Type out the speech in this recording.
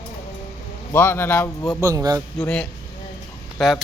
บ่นั่นละเบิ่งแต่อยู่นี่ แต่